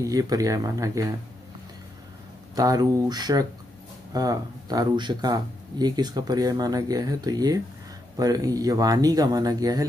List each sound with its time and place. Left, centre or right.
0.0 s speech: centre
2.5 s speech: centre